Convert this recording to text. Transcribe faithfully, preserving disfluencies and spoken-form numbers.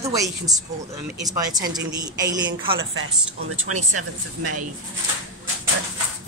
Another way you can support them is by attending the Alien Colour Fest on the twenty-seventh of May.